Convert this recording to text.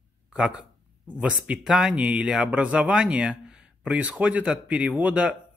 Как воспитание или образование происходит от перевода.